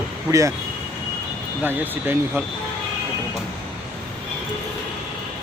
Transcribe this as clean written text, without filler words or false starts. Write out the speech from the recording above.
இப்படியா? இதுதான் AC dining hall போட்டுருப்பாங்க.